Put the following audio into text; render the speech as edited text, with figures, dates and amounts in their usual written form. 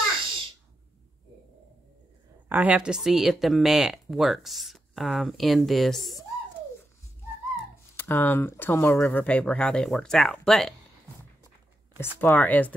I have to see if the mat works in this Tomoe River paper, how that works out. But as far as the